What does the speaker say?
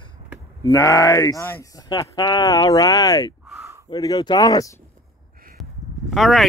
Nice. Nice. All right. Way to go, Thomas. All right.